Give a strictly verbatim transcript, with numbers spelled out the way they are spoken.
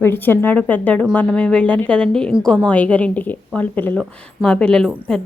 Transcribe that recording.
వీడు చిన్నాడు పెద్దాడు. మొన్న మేము వెళ్ళాను కదండి ఇంకో మావయ్య గారి ఇంటికి, వాళ్ళ పిల్లలు మా పిల్లలు పెద్ద.